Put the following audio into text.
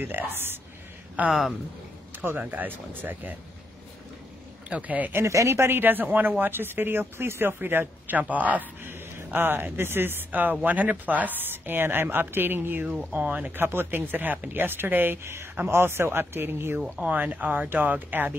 This. Hold on, guys, 1 second. Okay, and if anybody doesn't want to watch this video, please feel free to jump off. This is 100 plus, and I'm updating you on a couple of things that happened yesterday. I'm also updating you on our dog, Abby.